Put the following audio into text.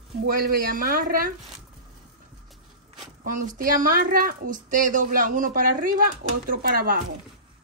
Vuelve y amarra. Cuando usted amarra, usted dobla uno para arriba, otro para abajo.